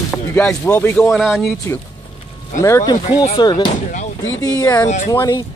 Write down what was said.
You guys will be going on YouTube. American Pool Service, DDN 20.